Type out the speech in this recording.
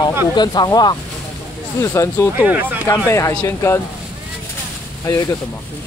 五根肠旺、四神猪肚、干贝海鲜羹，还有一个什么？